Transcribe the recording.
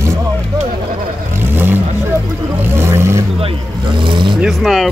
Не знаю.